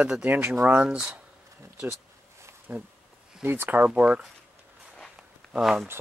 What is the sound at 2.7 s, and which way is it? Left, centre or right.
Speech, right.